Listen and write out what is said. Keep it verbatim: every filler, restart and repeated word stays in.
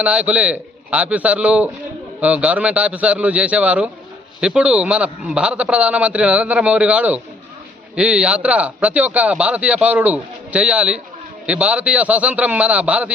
నాయకులే ఆఫీసర్లు, గవర్నమెంట్ ఆఫీసర్లు చేసేవారు. ఇప్పుడు మన భారత ప్రధానమంత్రి నరేంద్ర మోడీ గారు ఈ యాత్ర ప్రతి ఒక్క భారతీయ పౌరుడు చేయాలి. ఈ భారతీయ స్వాతంత్రం మన భారతీయ.